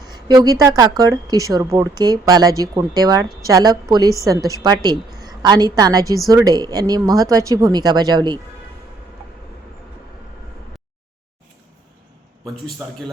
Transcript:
योगिता काकड, किशोर बोडके, बालाजी कुंटेवाड, चालक पोलीस संतोष पाटील आणि तानाजी झुरडे यांनी महत्त्वाची भूमिका बजावली. 25 तारखेला.